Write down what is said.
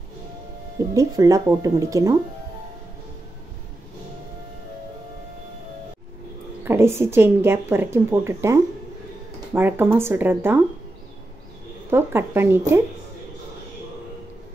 இப்படி ஃபுல்லாக போட்டு முடிக்கணும். கடைசி செயின் கேப் வரைக்கும் போட்டுட்டேன். வழக்கமாக சொல்கிறது தான். இப்போது கட் பண்ணிவிட்டு.